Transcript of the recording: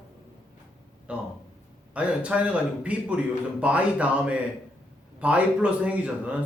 아니요, China가 아니고 people이 여기서 by 다음에 by 플러스 행위잖아.